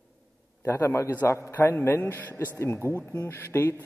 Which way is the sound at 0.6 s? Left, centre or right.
Left.